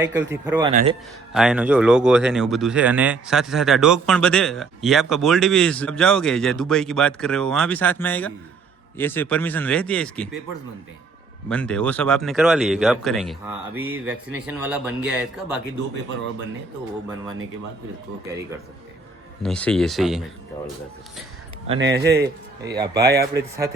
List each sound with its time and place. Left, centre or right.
0.0 s speech: centre
0.7 s speech: right
1.3 s speech: centre
11.4 s speech: centre
19.4 s speech: centre
21.8 s a man's voice: right
22.7 s speech: centre